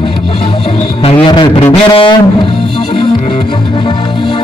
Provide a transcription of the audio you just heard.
Aguirre el primero.